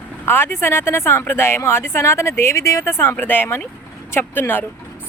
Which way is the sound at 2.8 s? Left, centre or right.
Left.